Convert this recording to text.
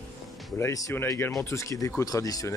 Voilà, ici on a également tout ce qui est déco traditionnel.